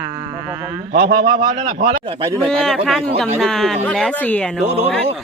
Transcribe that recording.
พอพอพอพอนั่นแหละพอแล้วไปด้วย เมื่อท่านกำนันและเสี่ยโน ดูดูดู